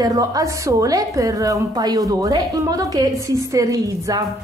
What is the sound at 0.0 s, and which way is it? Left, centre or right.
A woman's voice, centre.